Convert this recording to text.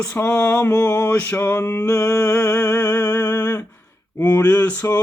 삼으셨네. 우리.